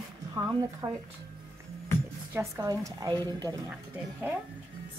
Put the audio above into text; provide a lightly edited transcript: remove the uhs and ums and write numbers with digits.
Harm the coat. It's just going to aid in getting out the dead hair.